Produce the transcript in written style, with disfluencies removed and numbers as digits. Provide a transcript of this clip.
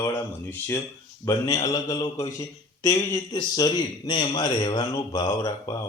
મનુષ્ય બંને અલગ અલગ હોય છે. તેવી જ રીતે શરીરને એમાં રહેવાનો ભાવ રાખવા.